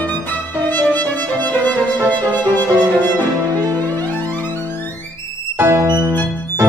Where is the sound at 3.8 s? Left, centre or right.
Left.